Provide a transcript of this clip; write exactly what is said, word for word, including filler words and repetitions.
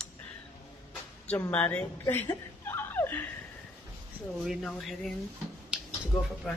Dramatic. So we're now heading to go for brunch.